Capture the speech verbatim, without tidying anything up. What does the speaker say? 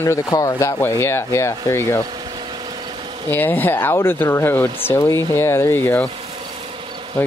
Under the car, that way. Yeah, yeah, there you go. Yeah, out of the road, silly. Yeah, there you go. Look.